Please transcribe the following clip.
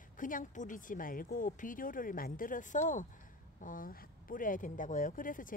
그냥 뿌리지 말고 비료를 만들어서 뿌려야 된다고요. 그래서.